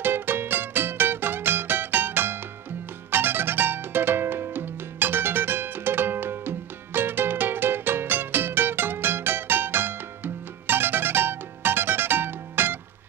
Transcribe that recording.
(no speech)